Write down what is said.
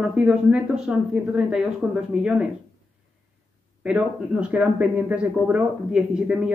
Reconocidos netos son 132,2 millones, pero nos quedan pendientes de cobro 17